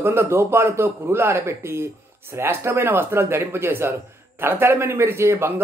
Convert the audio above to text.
సుగంధ ధూపాలతో కురులు ఆరబెట్టి శ్రేష్టమైన వస్త్రాలు ధరింపజేశారు. తళతళమని మెరిసే బంగారు.